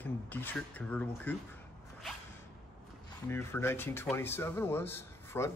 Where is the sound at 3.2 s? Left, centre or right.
Centre.